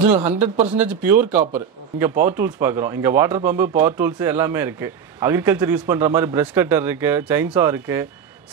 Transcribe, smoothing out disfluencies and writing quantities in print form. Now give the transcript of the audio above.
100% pure copper. இங்கே power tools பார்க்குறோம். இங்கே water pump, power tools எல்லாமே இருக்குது. அக்ரிகல்ச்சர் யூஸ் பண்ணுற மாதிரி ப்ரஷ் கட்டர் இருக்குது, செயின்சா இருக்குது.